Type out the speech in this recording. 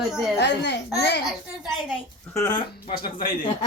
নে নে। পাঁচটা চাই নাই। পাঁচটা চাই।